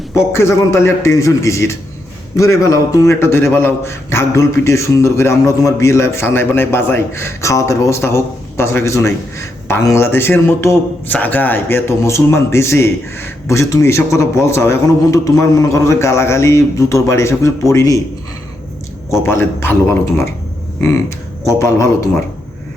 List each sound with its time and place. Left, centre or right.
0.3 s a man's voice: left
11.1 s a man's voice: left
16.0 s a man's voice: left
19.2 s a man's voice: left
21.6 s a man's voice: left